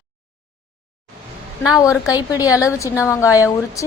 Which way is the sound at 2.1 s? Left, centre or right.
Centre.